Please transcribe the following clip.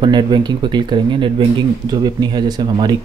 Net banking पर click करेंगे। Net banking जो भी अपनी है, जैसे हमारी।